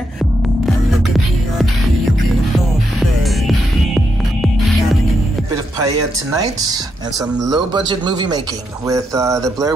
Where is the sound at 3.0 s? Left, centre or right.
Centre.